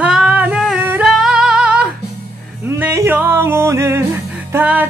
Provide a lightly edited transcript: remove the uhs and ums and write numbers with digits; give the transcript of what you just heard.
하늘아, 내 영혼을 다.